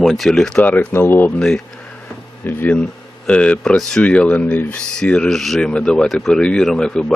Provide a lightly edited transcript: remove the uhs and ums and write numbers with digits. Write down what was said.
Ремонті ліхтарик налобний. Він працює, але не всі режими. Давайте перевіримо, як ви бачите.